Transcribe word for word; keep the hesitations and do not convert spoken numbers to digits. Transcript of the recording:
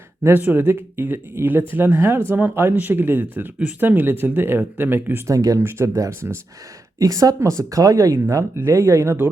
Ne söyledik? İletilen her zaman aynı şekilde iletilir. Üstten mi iletildi? Evet. Demek ki üstten gelmiştir dersiniz. X atması K yayından L yayına doğru.